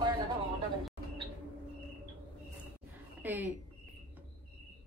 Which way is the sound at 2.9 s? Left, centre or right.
Centre.